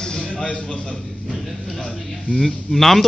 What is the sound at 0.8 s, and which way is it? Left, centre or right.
Speech, left.